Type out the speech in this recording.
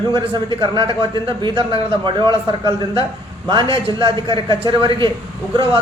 ಸಮಿತಿ ಕರ್ನಾಟಕ ವತಿಯಿಂದ ಬೀದರ್ ನಗರದ ಮಡಿವಾಳ ಸರ್ಕಲ್ದಿಂದ ಮಾನ್ಯ ಜಿಲ್ಲಾಧಿಕಾರಿ ಕಚೇರಿವರೆಗೆ ಉಗ್ರವಾದ.